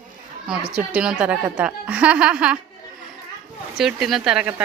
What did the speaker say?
ನೋಡ್ರಿ, ಚುಟ್ಟಿನೂ ತರಕತ್ತ, ಚುಟ್ಟಿನೂ ತರಕತ್ತ.